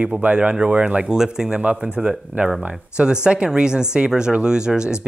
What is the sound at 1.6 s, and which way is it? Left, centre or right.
Speech, right.